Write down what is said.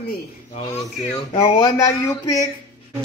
Me. Oh, okay. The one that you pick.